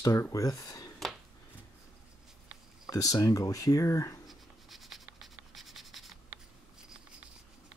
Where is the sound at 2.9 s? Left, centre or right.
Left.